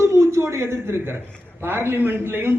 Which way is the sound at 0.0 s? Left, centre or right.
Right.